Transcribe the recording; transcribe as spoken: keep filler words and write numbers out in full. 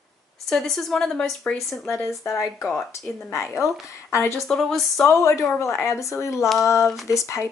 So this is one of the most recent letters that I got in the mail, and I just thought it was so adorable. I absolutely love this paper.